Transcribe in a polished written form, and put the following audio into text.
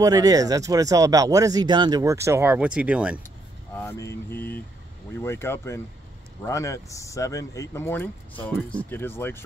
What it is. That's what it's all about. What has he done to work so hard? What's he doing? I mean, we wake up and run at 7, 8 in the morning. So he's get his legs.